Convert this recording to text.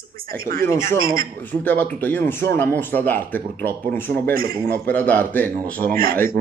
Ecco, io non sono, sull'ultima battuta, io non sono una mostra d'arte purtroppo, non sono bello come un'opera d'arte, non lo sono mai.